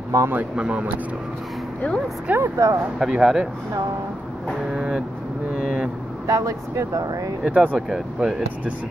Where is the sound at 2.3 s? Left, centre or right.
Right.